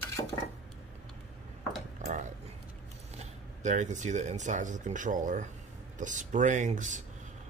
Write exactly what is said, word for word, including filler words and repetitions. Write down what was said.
All right, there you can see the insides of the controller. The springs.